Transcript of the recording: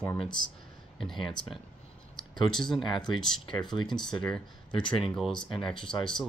Performance enhancement. Coaches and athletes should carefully consider their training goals and exercise.